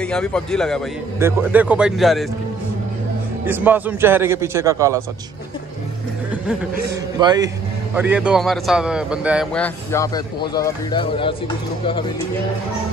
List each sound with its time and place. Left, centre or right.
0.0 s a man's voice: centre
3.4 s a man's voice: centre
7.2 s a man's voice: centre